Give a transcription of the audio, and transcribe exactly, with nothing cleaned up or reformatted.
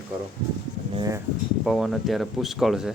કરો. અને પવન અત્યારે પુષ્કળ છે.